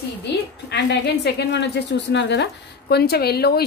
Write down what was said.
ఇది. And again second one వచ్చేసి చూస్తున్నారు కదా, కొంచెం ఎల్లో.